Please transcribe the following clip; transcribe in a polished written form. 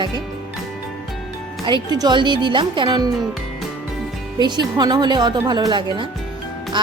লাগে। আর একটু জল দিয়ে দিলাম, কারণ বেশি ঘন হলে অত ভালো লাগে না।